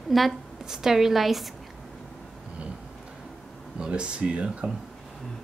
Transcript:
Not sterilized. Now let's see. Come.